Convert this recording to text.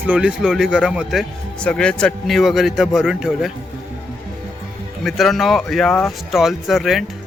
Slowly slowly गरम होते. सगळे चटणी वगैरे इथं भरून ठेवले. मित्रांनो, या स्टॉलचं रेंट.